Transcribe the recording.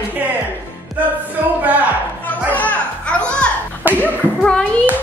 That's so bad. Are you crying?